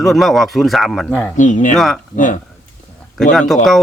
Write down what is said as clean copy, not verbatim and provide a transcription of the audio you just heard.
รุ่นมาออก03มัน แม่น เนาะ เออ ก็ย้อนตัวเก่า